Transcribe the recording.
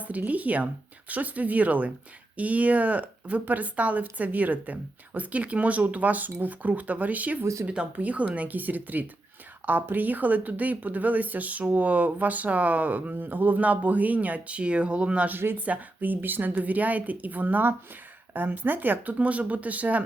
Релігія, в щось ви вірили, і ви перестали в це вірити. Оскільки, може, от у вас був круг товаришів, ви собі там поїхали на якийсь ретріт. А приїхали туди і подивилися, що ваша головна богиня чи головна жриця, ви їй більш не довіряєте, і вона, знаєте як, тут може бути ще.